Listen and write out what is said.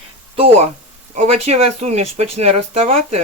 То овочева суміш почне розставати.